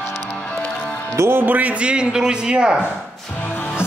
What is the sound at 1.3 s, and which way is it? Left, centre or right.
Speech, right.